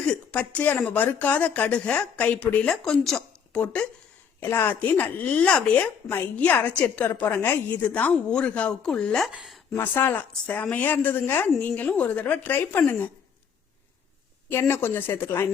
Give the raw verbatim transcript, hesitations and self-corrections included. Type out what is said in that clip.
பச்சையாக நம்ம வறுக்காத கடுகை கைப்பிடியில் கொஞ்சம் போட்டு எல்லாத்தையும் நல்லா அப்படியே மைய அரைச்சி எடுத்து வர போகிறேங்க. இதுதான் ஊறுகாவுக்கு உள்ள மசாலா. செமையாக இருந்ததுங்க. நீங்களும் ஒரு தடவை ட்ரை பண்ணுங்க. எண்ணெய் கொஞ்சம் சேர்த்துக்கலாம்.